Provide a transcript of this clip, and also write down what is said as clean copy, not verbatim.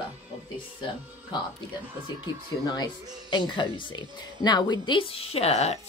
Of this cardigan, because it keeps you nice and cozy. Now with this shirt,